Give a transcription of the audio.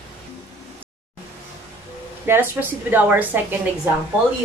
Let us proceed with our second example.